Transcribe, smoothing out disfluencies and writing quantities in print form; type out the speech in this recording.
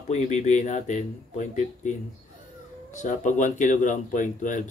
Po yung ibibigay natin, 0.15. Sa pag 1 kg, 0.12.